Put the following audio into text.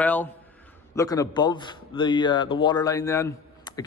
Well, looking above the waterline then,